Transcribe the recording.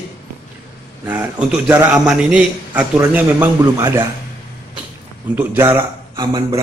Nah, untuk jarak aman ini aturannya memang belum ada. Untuk jarak aman berapa?